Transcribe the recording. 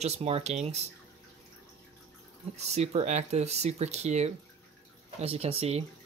Just markings. Super active, super cute, as you can see.